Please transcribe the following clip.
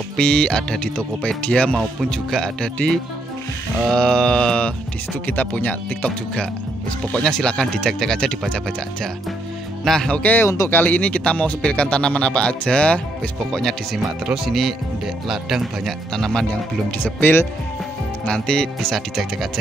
Shopee, ada di Tokopedia, maupun juga ada di situ kita punya TikTok juga. Pokoknya silahkan dicek-cek aja, dibaca-baca aja. Nah, oke, untuk kali ini kita mau sepilkan tanaman apa aja. Wis pokoknya disimak terus, ini di ladang banyak tanaman yang belum disepil. Nanti bisa dicek-cek aja.